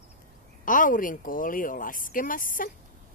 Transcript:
Aurinko oli jo laskemassa.